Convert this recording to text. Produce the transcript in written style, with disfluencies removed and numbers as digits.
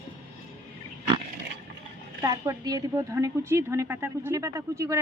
তারপর দিয়ে দিব ধনে কুচি, ধনে পাতা কুচি করে।